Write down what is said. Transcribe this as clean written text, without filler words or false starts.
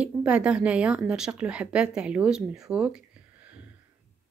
ومن بعد هنايا نرشق له حبات تاع لوز من فوق.